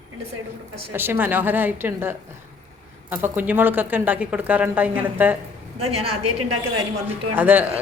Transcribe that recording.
രണ്ട് സൈഡും കൂടെ പശ. പക്ഷെ മനോഹരമായിട്ടുണ്ട്. അപ്പോൾ കുഞ്ഞുമോൾക്കൊക്കെ ഉണ്ടാക്കി കൊടുക്കാറുണ്ടോ ഇങ്ങനത്തെ? ഇതാ ഞാൻ ആദ്യമായിട്ട് ഉണ്ടാക്കിയതാ, ഇനി വന്നിട്ട് വേണം. അത്.